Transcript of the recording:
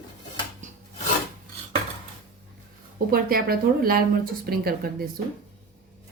ઉપરથી આપણે થોડું લાલ મરચું સ્પ્રિંકલ કરી દઈશું.